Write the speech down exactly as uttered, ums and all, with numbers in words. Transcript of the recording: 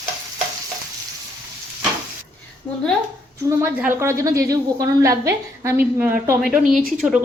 বন্ধুরা, চুনো মাছ ঝাল করার জন্য যে যে উপকরণ লাগবে, আমি টমেটো নিয়েছি ছোটো।